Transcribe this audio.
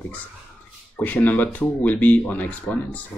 Question number 2 will be on exponents.